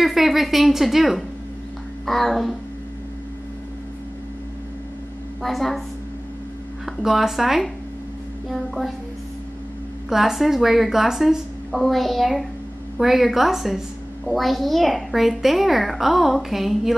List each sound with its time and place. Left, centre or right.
0.0 s a woman's voice: centre
5.4 s a woman's voice: centre
6.9 s a woman's voice: centre
10.0 s a woman's voice: centre